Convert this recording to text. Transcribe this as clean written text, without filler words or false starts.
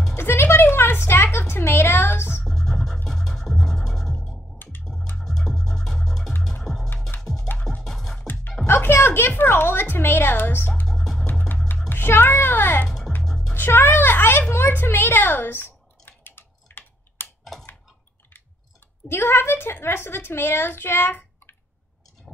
Does anybody want a stack of tomatoes? Okay, I'll give her all the tomatoes. Charlotte! Charlotte, I have more tomatoes. Do you have the rest of the tomatoes, Jack?